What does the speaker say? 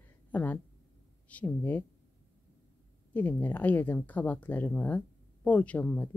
Hemen şimdi dilimlere ayırdığım kabaklarımı borcamıma.